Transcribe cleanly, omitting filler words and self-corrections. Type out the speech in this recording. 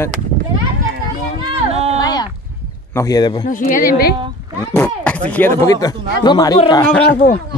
No. Vaya. No hiede, pues. No hieden, ve. Si hiede un poquito. No, marica. Un abrazo.